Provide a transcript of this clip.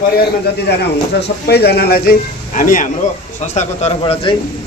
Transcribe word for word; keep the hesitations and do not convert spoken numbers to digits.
परिवारमा जतिजना हुनुहुन्छ सबैजनालाई चाहिँ हामी हाम्रो संस्थाको तर्फबाट चाहिँ।